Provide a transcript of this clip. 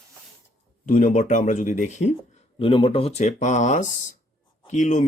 2 নম্বরটা আমরা যদি দেখি, 2 নম্বরটা হচ্ছে 5 কিলোমিটার।